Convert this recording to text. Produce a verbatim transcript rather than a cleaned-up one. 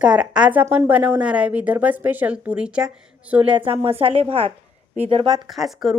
आज आपण बनवणार आहे विदर्भ स्पेशल तुरीच्या सोल्याचा मसाले भात. विदर्भात खास करून.